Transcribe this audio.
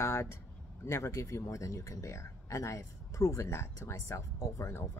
God never give you more than you can bear. And I've proven that to myself over and over.